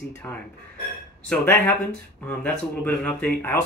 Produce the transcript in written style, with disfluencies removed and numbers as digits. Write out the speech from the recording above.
time. So that happened. That's a little bit of an update. I also